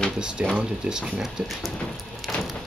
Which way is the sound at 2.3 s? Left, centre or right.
Left.